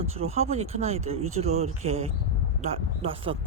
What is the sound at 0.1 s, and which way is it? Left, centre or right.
Speech, right.